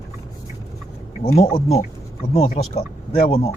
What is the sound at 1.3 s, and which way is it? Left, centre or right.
Speech, left.